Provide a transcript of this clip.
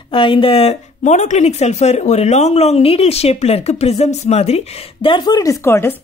இந்த monoclinic sulphur ஒரு long long needle ஷேப்பில் இருக்குது, பிரிசம்ஸ் மாதிரி. Therefore it is called as